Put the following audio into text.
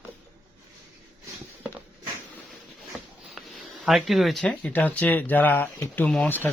আরেকটি রয়েছে, এটা হচ্ছে যারা একটু মনস্টার।